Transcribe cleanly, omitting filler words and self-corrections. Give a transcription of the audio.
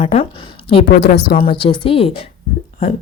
ఈ పోతురాజు స్వామి వచ్చేసి.